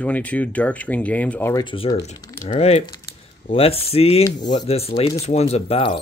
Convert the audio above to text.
22 Dark Screen Games, all rights reserved. All right, let's see what this latest one's about.